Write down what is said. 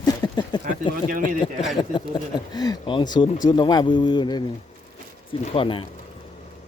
หาซื้อมาแกมีได้แต่ใครไปซื้อศูนย์เลย ของศูนย์ศูนย์ออกมาบือๆเลยนี่ สิ้นข้อหนา